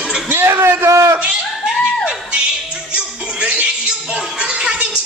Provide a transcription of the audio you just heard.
Nee, Meta!